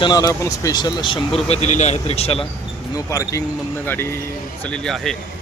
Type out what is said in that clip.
आलो आपण स्पेशल. 100 रुपये दिलेले आहेत रिक्षाला. नो पार्किंगमधनं गाडी उचललेली आहे.